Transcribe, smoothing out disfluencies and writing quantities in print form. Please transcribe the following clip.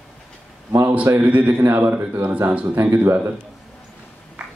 म उसलाई हृदयदेखि नै आभार व्यक्त गर्न चाहन्छु। Thank you Diwakar.